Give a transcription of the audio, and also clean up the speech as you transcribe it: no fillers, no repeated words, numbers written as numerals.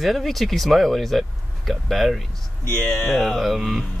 He had a big cheeky smile when he's like, got batteries. Yeah.